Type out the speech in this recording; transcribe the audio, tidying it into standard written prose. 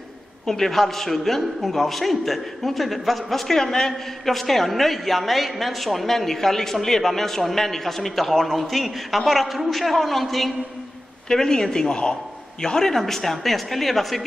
Hon blev halshuggen, hon gav sig inte. Hon tänkte, vad ska jag nöja mig med en sån människa, liksom leva med en sån människa som inte har någonting? Han bara tror sig ha någonting. Det är väl ingenting att ha. Jag har redan bestämt mig, jag ska leva för